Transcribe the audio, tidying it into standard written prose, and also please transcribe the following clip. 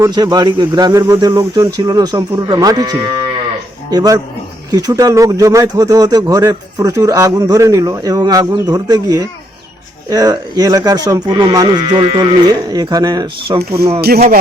করছে বাড়ি, গ্রামের মধ্যে লোকজন ছিল না, সম্পূর্ণটা মাঠে ছিল। এবার কিছুটা লোক জমায়েত হতে হতে ঘরে প্রচুর আগুন ধরে নিল এবং আগুন ধরতে গিয়ে এলাকার সম্পূর্ণ মানুষ জল টল নিয়ে এখানে সম্পূর্ণ। কিভাবে?